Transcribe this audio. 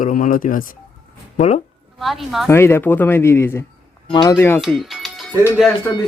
করো মালতী মাসি বলো। এই দেখ, প্রথমে দিয়ে দিয়েছে মালতী মাসি। সেদিন ড্যান্সটা।